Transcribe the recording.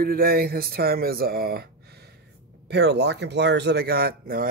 Today, this time is a pair of locking pliers that I got. Now I